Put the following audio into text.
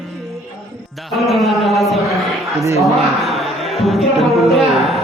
ఇది మా టెంపుల్లో.